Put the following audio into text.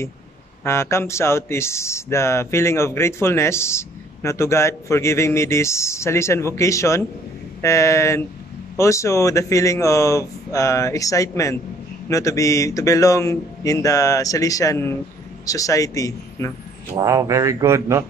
Comes out is the feeling of gratefulness, no, to God for giving me this Salesian vocation, and also the feeling of excitement, no, to belong in the Salesian society, no. Wow, very good, no?